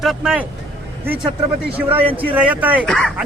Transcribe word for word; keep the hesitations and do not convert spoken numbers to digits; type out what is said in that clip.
नाही, ही छत्रपती शिवरायांची रयत आहे. आणि.